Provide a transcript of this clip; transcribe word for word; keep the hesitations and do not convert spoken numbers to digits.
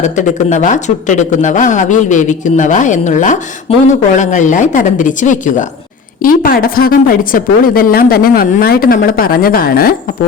വറുത്തെടുക്കുന്നവ, ചുട്ടെടുക്കുന്നവ, ആവിയിൽ വേവിക്കുന്നവ എന്നുള്ള മൂന്ന് കോളങ്ങളിലായി തരംതിരിച്ച് വെക്കുക. ഈ പാഠഭാഗം പഠിച്ചപ്പോൾ ഇതെല്ലാം തന്നെ നന്നായിട്ട് നമ്മൾ പറഞ്ഞതാണ്. അപ്പോൾ.